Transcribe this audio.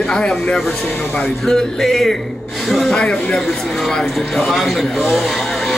I have never seen nobody do Little Larry. I have never seen nobody do nothing like that.